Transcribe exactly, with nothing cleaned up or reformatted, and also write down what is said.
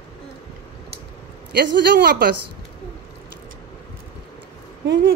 ये सो जाऊँ वापस? हम्म।